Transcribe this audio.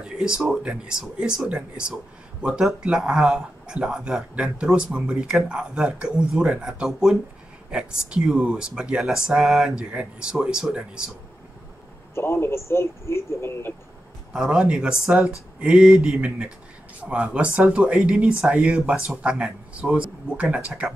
Esok dan esok, esok dan esok. Wa tatla'ha al-a'dzar, dan terus memberikan a'dzar, keuzuran ataupun excuse, bagi alasan je kan, esok, esok dan esok. تراني غسلت ايدي منك. Tarani ghassalt aidi minnak. Ghassaltu aidi ni saya basuh tangan. So bukan nak cakap.